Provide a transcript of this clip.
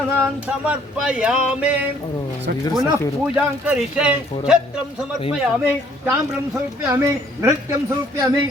ಸಮರ್ಪಯಾಮಿ. ಪುನಃ ಪೂಜಾಂ ಕರಿಷ್ಯೆ. ಛತ್ರಂ ಸಮರ್ಪಯಾಮಿ, ತಾಮ್ರಂ ಸಮರ್ಪಯಾಮಿ, ನೃತ್ಯಂ ಸಮರ್ಪಯಾಮಿ.